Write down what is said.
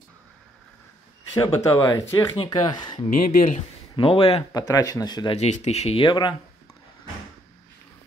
Вся бытовая техника, мебель новая, потрачено сюда 10 тысяч евро.